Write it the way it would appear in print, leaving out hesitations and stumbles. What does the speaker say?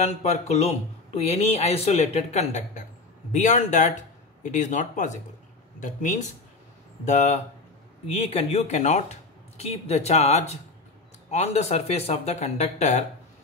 Per coulomb to any isolated conductor. Beyond that, it is not possible. That means you cannot keep the charge on the surface of the conductor.